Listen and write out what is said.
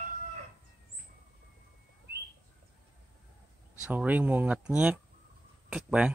Sầu riêng mùa nghịch nhé các bạn.